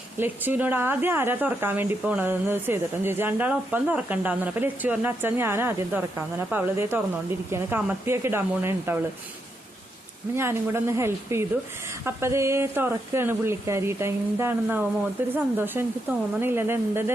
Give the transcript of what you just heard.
ലച്ചുവിനോട് ആദ്യം ആരാ തുറക്കാൻ വേണ്ടി പോണതെന്ന് സേതുട്ടൻ ചോദിച്ചു. രണ്ടാളൊപ്പം തുറക്കണ്ടെന്ന് പറഞ്ഞു. അപ്പോൾ ലച്ചു പറഞ്ഞു അച്ഛൻ ഞാൻ ആദ്യം തുറക്കാന്ന് പറഞ്ഞു. അപ്പോൾ അവളിതേ തുറന്നുകൊണ്ടിരിക്കുകയാണ്. കമത്തിയൊക്കെ ഇടാൻ പോണേ കേട്ടോ അവള്. അപ്പം ഞാനും കൂടെ ഒന്ന് ഹെൽപ്പ് ചെയ്തു. അപ്പം അതേ തുറക്കുകയാണ് പുള്ളിക്കാരിട്ടാ. എന്താണെന്നാവോ മുഖത്തൊരു സന്തോഷം എനിക്ക് തോന്നണില്ല. എന്താ?